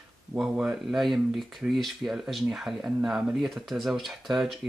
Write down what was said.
وهو لا يملك ريش في الأجنحة، لأن عملية التزاوج تحتاج.